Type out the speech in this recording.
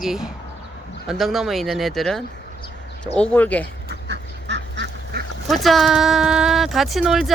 여기 언덕 너머에 있는 애들은 오골계. 보자, 같이 놀자.